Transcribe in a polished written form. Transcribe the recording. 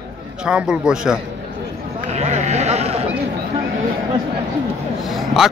Чанд пул боша?